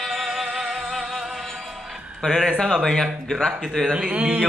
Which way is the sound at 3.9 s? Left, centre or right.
Right.